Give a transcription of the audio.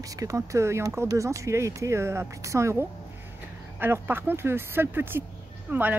Puisque quand il y a encore 2 ans, celui-là il était à plus de 100 €. Alors par contre, le seul petit, voilà,